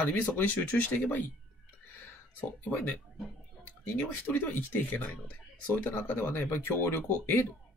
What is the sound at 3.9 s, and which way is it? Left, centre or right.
Speech, left.